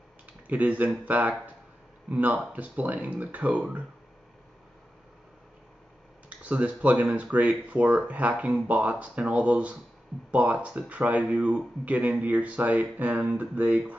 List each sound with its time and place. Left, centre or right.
0.5 s speech: right
6.2 s speech: right